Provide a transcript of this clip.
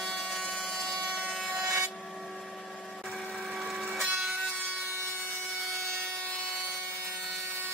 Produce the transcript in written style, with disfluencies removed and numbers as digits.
(no speech)